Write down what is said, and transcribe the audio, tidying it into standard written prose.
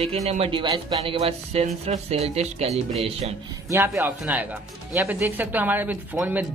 Second number device पे आने के बाद sensor cell test calibration यहाँ पे ऑप्शन आएगा। यहाँ पे देख सकते हो हमारे फ़ोन में।